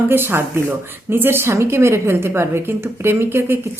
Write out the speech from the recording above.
সাথ দিল। নিজের স্বামীকে মেরে ফেলতে পারবে, কিন্তু প্রেমিকাকে।